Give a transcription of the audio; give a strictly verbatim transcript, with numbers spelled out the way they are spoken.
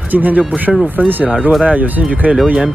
今天就不深入分析了，如果大家有兴趣可以留言。